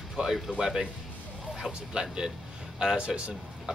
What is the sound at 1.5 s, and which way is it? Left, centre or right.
Speech, right.